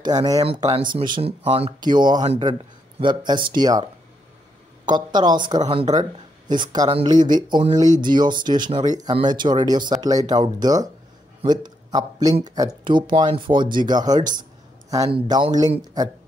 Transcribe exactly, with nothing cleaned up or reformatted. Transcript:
N A M transmission on Q O hundred Web S D R. Qatar Oscar hundred is currently the only geostationary amateur radio satellite out there with uplink at two point four gigahertz and downlink at